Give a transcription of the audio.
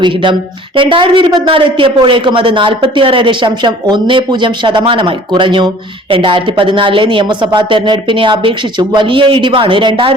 വിഹിതം. 2024 എത്തിയപ്പോഴേക്കും അത് 46.10% കുറഞ്ഞു. 2014-ലെ നിയമസഭാ തെരഞ്ഞെടുപ്പിനെ അപേക്ഷിച്ചും വലിയ ഇടിവാണ്.